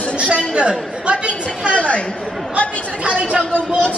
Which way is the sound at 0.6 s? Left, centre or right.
Right.